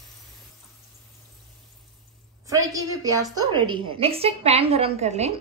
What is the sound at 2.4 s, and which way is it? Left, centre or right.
A woman's voice, centre.